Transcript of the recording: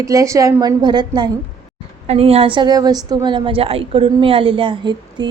घेतल्याशिवाय मन भरत नाही. आणि ह्या सगळ्या वस्तू मला माझ्या आईकडून मिळालेल्या आहेत. ती.